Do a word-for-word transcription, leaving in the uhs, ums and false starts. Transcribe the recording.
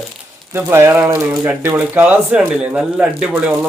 ഇത് ഫ്ലയർ ആണ്. നിങ്ങൾക്ക് അടിപൊളി കളേഴ്സ് കണ്ടില്ലേ? നല്ല അടിപൊളി. ഒന്ന്.